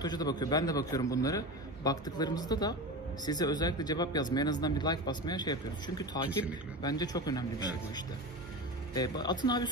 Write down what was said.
Hoca da bakıyor. Ben de bakıyorum bunları. Baktıklarımızda da size özellikle cevap yazmaya, en azından bir like basmaya şey yapıyoruz. Çünkü takip bence çok önemli bir şey bu işte. Atın abi.